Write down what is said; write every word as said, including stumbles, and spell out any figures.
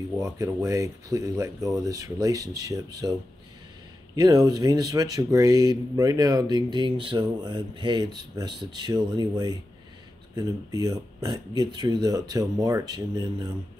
Walking away, completely let go of this relationship. So, you know, it's Venus retrograde right now, ding ding. So, uh, hey, it's best to chill anyway. It's gonna be a get through the till March, and then um,